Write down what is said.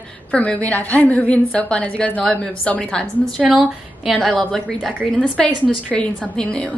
For moving. I find moving so fun. As you guys know, I've moved so many times on this channel and I love like redecorating the space and just creating something new.